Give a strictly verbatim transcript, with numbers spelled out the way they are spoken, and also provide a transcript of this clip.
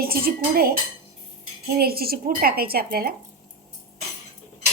वेलचीची पूड आहे, ही वेलचीची पूड टाकायची आपल्याला.